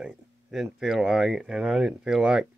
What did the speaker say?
Didn't feel like it, and I didn't feel like